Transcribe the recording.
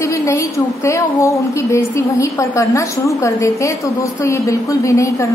भी नहीं चूकते और वो उनकी बेइज्जती वहीं पर करना शुरू कर देते हैं। तो दोस्तों ये बिल्कुल भी नहीं करना।